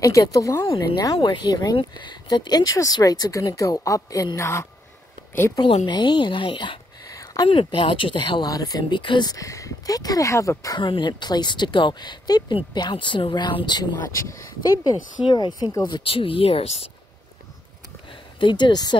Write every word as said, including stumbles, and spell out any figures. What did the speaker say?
and get the loan. And now we're hearing that the interest rates are gonna go up in, uh, April or May. And I, I'm gonna badger the hell out of him because they gotta have a permanent place to go. They've been bouncing around too much. They've been here, I think, over two years. They did a